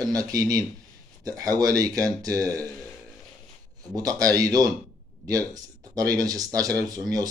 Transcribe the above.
ان كاينين حوالي كانت متقاعدون ديال تقريبا شي 16900.